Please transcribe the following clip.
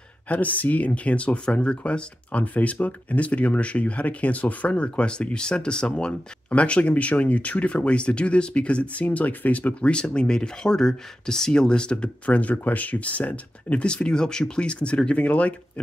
How to see and cancel friend request on Facebook. In this video, I'm going to show you how to cancel friend requests that you sent to someone. I'm actually going to be showing you two different ways to do this because it seems like Facebook recently made it harder to see a list of the friends requests you've sent. And if this video helps you, please consider giving it a like. And